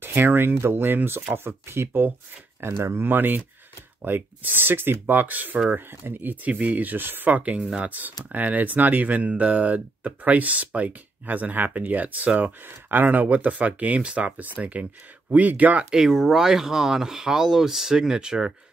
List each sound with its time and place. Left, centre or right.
0.0 s speech: right
15.9 s speech: centre